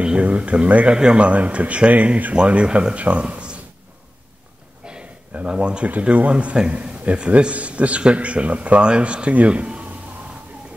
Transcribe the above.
You to make up your mind to change while you have a chance. And I want you to do one thing. If this description applies to you,